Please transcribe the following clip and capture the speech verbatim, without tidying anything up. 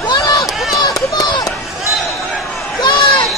One up, come on, come on! Good!